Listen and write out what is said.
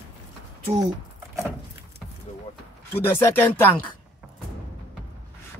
To the second tank.